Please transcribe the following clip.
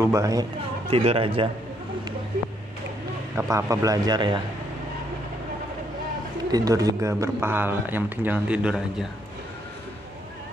Baik, tidur aja. Gak apa-apa belajar ya. Tidur juga berpahala, yang penting jangan tidur aja.